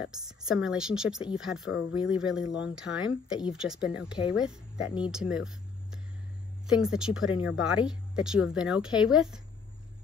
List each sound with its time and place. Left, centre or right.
0.1 s speech: centre
4.7 s speech: left
5.0 s speech: centre